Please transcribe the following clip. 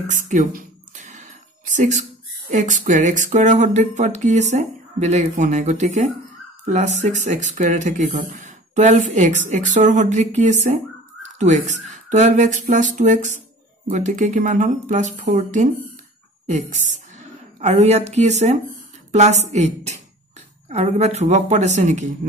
X cube, 6 x square, x স্কুৱেৰৰ সদৃশ পদ কি আছে? বেলেগ একো নাই, গতিকে প্লাছ 6 এক্স স্কুৱেৰে থাকি গ'ল। 12 এক্স, এক্সৰ সদৃশ কি আছে? 2 x, 12 x plus 2 x, গতিকে কিমান হ'ল? Plus 14 x. আৰু ইয়াত কি আছে? প্লাছ 8। আৰু কিবা ধ্ৰুৱক পদ আছে নেকি?